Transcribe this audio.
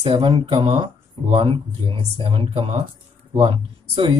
7, 1 கொடுத்துருக்காங்க. 7, 1. ஸோ.